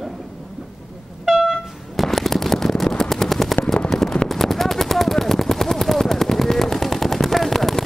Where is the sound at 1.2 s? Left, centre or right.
Centre.